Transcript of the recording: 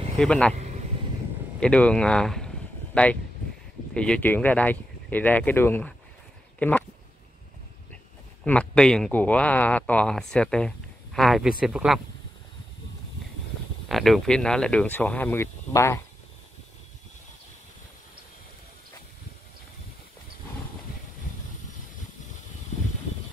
Phía bên này cái đường đây thì di chuyển ra đây thì ra cái đường cái mặt tiền của tòa CT2 Vincent Phước Long. Đường phía đó là đường số 23.